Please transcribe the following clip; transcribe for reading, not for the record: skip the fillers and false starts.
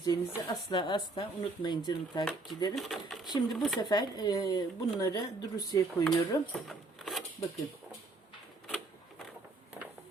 Asla asla unutmayın canım takipçilerim. Şimdi bu sefer bunları durusuya koyuyorum. Bakın.